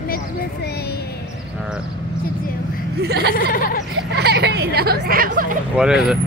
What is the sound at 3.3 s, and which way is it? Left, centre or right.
Speech, left.